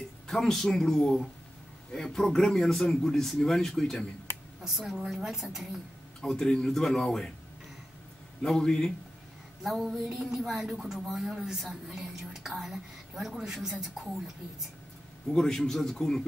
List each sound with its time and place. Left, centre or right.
0.3 s a man's voice: centre
4.6 s a woman's voice: centre
6.2 s a man's voice: centre
8.4 s a man's voice: centre
9.6 s a woman's voice: centre
15.3 s a man's voice: centre